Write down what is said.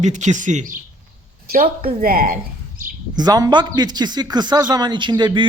Bitkisi. Çok güzel. Zambak bitkisi kısa zaman içinde büyür.